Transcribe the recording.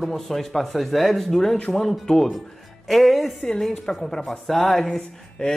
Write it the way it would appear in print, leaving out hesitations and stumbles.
Promoções de passagens aéreas durante o ano todo. É excelente para comprar passagens.